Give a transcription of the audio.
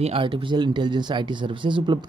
Artificial intelligence IT services उपलब्ध।